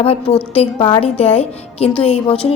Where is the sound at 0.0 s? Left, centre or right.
Left.